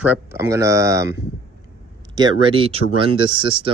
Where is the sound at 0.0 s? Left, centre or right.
Centre.